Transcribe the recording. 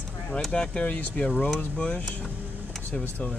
Right back there used to be a rose bush. See if it's still there.